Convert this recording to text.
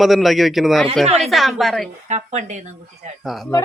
അത് ഉണ്ടാക്കി വെക്കുന്നത് നേരത്തെ. സാമ്പാർ. കപ്പുണ്ടേന്ന് കുട്ടി. ആ.